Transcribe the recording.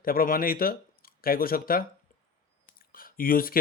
त्याप्रमाणे इथं काय करू शकता, यूज.